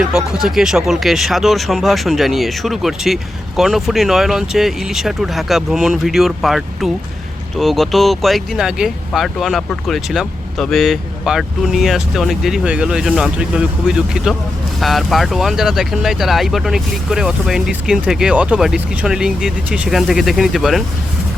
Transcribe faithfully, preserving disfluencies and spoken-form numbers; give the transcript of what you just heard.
পক্ষ থেকে সকলকে সাদর সম্ভাষণ জানিয়ে শুরু করছি কর্ণফুলী নয় লঞ্চে ইলিশা টু ঢাকা ভ্রমণ ভিডিওর পার্ট টু। তো গত কয়েকদিন আগে part one upload করেছিলাম, তবে পার্ট টু নিয়ে আসতে অনেক দেরি হয়ে গেল, এই জন্য আন্তরিকভাবে খুবই দুঃখিত। আর পার্ট ওয়ান যারা দেখেন নাই তারা আই বাটনে ক্লিক করে অথবা এন্ড স্ক্রিন থেকে অথবা ডিসক্রিপশনে লিঙ্ক দিয়ে দিচ্ছি, সেখান থেকে দেখে নিতে পারেন।